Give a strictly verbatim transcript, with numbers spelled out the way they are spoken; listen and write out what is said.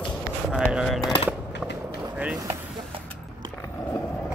Alright, alright, alright. Ready?